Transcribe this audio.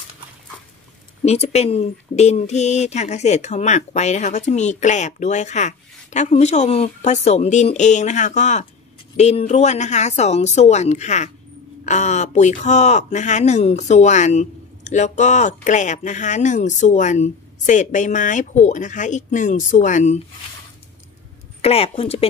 นี่จะเป็นดินที่ทางเกษตรเขาหมักไว้นะคะ ก็จะมีแกลบด้วยค่ะ ถ้าคุณผู้ชมผสมดินเองนะคะ ก็ ดินร่วนนะคะ2ส่วนค่ะ ปุ๋ยคอกนะคะ1ส่วน แล้วก็แกลบนะคะ1ส่วน เศษใบไม้ผุนะคะอีก1ส่วน แกลบควรจะเป็น